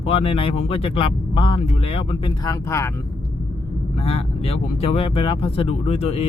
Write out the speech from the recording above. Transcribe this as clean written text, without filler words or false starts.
เพราะไหนๆผมก็จะกลับบ้านอยู่แล้วมันเป็นทางผ่าน นะฮะเดี๋ยวผมจะแวะไปรับพัสดุด้วยตัวเอง